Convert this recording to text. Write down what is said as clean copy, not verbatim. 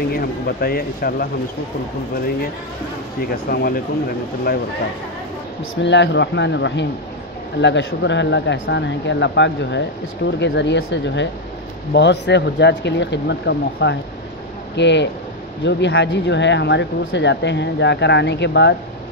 हमको बताइए, इंशाअल्लाह हम इसको फुल फुल करेंगे। ठीक है, अस्सलाम वालेकुम रहमतुल्लाहि व बरकातुहू। बिस्मिल्लाहिर्रहमानिर्रहीम। अल्लाह का शुक्र है, अल्लाह का एहसान है कि अल्लाह पाक जो है इस टूर के ज़रिए से जो है बहुत से हुज्जाज के लिए ख़िदमत का मौका है कि जो भी हाजी जो है हमारे टूर से जाते हैं, जाकर आने के बाद।